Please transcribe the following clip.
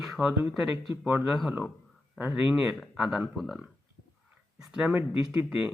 সহযোগিতার একটি পর্যায় হলো ঋণের আদান প্রদান। ইসলামের দৃষ্টিতে।